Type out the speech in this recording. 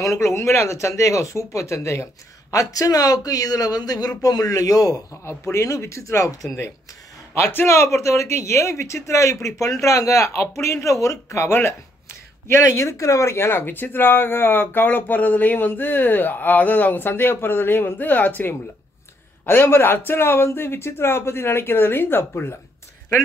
அவங்களுக்குள்ள உண்மையிலே அந்த சந்தேகம் சூப்பர் சந்தேகம். அர்ச்சனாவுக்கு இதில் வந்து விருப்பம் இல்லையோ அப்படின்னு விசித்ராவுக்கு சந்தேகம். அர்ச்சனாவை பொறுத்த வரைக்கும் ஏன் விசித்ரா இப்படி பண்ணுறாங்க அப்படின்ற ஒரு கவலை. ஏன்னா இருக்கிற வரைக்கும், ஏன்னா விசித்ரா கவலைப்படுறதுலையும் வந்து, அதாவது அவங்க சந்தேகப்படுறதுலையும் வந்து ஆச்சரியம் இல்லை. அதே மாதிரி அர்ச்சனா வந்து விசித்ராவை பற்றி நினைக்கிறதுலையும் தப்பு இல்லை.